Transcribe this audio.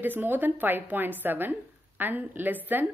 It is more than 5.7 and less than